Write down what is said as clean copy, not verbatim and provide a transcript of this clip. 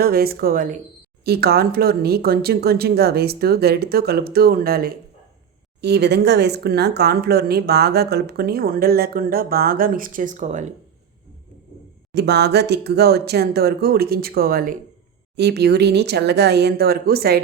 వేసుకోవాలి. ఈ కార్న్ఫ్లోర్ని కొంచెం కొంచెంగా వేస్తూ గరిటెతో కలుపుతూ ఉండాలి. ఈ విధంగా వేసుకున్న కార్న్ఫ్లోర్ని బాగా కలుపుకుని ఉండలు లేకుండా బాగా మిక్స్ చేసుకోవాలి. ఇది బాగా తిక్కుగా వచ్చేంత వరకు ఉడికించుకోవాలి. ఈ ప్యూరీని చల్లగా అయ్యేంత వరకు సైడ్.